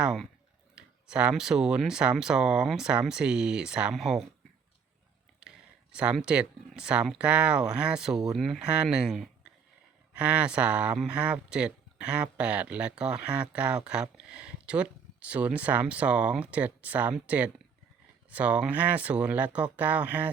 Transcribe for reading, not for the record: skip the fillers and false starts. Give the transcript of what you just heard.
30 32 34 36 37 39 50 51 53 57 58 และก็ 59 ครับ ชุด 032 737 250 และก็